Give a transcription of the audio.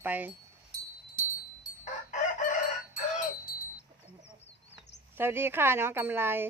ไป สวัสดีค่ะน้องกำไล